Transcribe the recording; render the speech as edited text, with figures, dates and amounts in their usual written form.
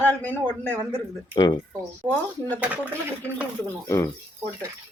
இறால் மீன் உடனே வந்துருக்குது. இப்போ இந்த பக்குவத்தில் இப்படி கிண்டி விட்டுக்கணும். போட்டு.